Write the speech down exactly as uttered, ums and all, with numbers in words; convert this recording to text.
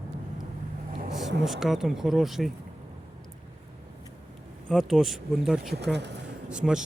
З мускатом хороший. Атос Бондарчука. Смачний.